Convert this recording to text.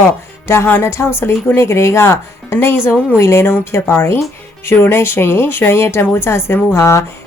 ဒါဟာ2014ခုနှစ်ကတည်းကအနိမ့်ဆုံးငွေလဲနှုန်းဖြစ်ပါတယ်။ယူရိုနဲ့ယှဉ်ရင်ယွမ်ရဲ့တန်ဖိုးကျဆင်းမှုဟာ